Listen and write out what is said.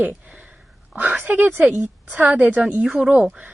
세계 제2차 대전 이후로